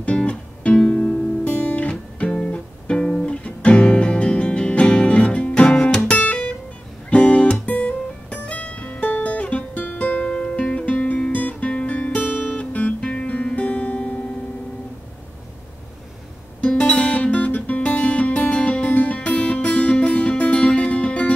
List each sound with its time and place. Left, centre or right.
0.0 s music: left
1.4 s guitar: left
2.3 s music: left
11.3 s guitar: left
16.6 s music: left